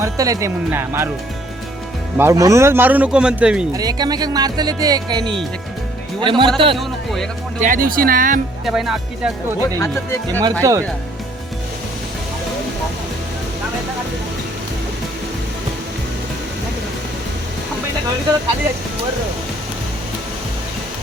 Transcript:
मरतले ते मुन्ना मारू. मारू म्हणूनच मारू नको म्हणतोय मी. अरे एकामेकाक मारतले ते काही नाही. अरे मरतात. त्या दिवशी ना त्या बाईना अक्कीच्या अक्की होते त्यांनी. ते मरतात. खाली.